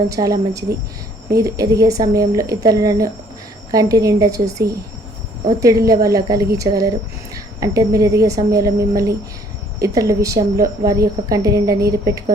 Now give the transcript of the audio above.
చాలా మంచిది. మీరు ఎదిగే సమయంలో ఇతరులను కంటి నిండా చూసి ఒత్తిడిల వల్ల కలిగించగలరు. అంటే మీరు ఎదిగే సమయంలో మిమ్మల్ని ఇతరుల విషయంలో వారి యొక్క కంటి నిండా నీరు పెట్టుకొని.